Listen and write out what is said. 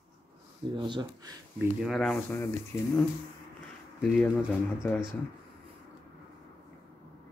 यो भिडियोमा राम्रोसँग देखिएन, रियलमा झन् खतरा छ।